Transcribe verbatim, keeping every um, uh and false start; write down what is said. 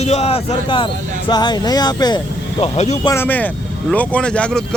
જો આ સરકાર સહાય નહીં આપે તો હજુ પણ અમે લોકોને જાગૃત.